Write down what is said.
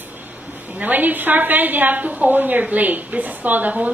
Now when you've sharpened, you have to hone your blade. This is called a